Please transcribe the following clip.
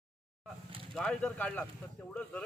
गाळ जर काढला तर तेवढंच धरण.